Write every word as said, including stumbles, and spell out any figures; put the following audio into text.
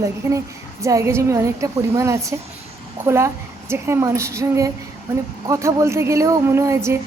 লাগে। এখানে জায়গা জমি অনেকটা পরিমাণ আছে খোলা, যেখানে মানুষের সঙ্গে মানে কথা বলতে গেলেও মনে হয় যে।